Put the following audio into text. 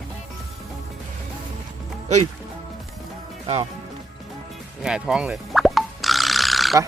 เอ้ย อ้าว หงายท้องเลย ไป